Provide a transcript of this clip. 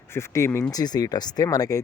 50 మించి సీట్ వస్తే మనకైతే.